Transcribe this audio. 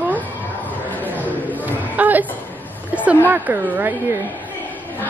Oh, it's a marker right here.